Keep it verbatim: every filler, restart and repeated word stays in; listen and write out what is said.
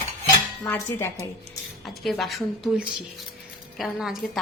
মাজি দেখাই। আজকে বাসন তুলছি, কেননা আজকে।